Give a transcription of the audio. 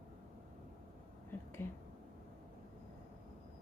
이렇게.